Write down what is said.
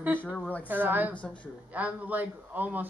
Pretty sure we're like 70% sure. I'm like almost.